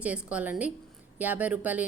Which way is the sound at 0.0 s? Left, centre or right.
Centre.